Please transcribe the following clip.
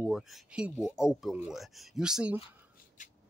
He will open one. You see,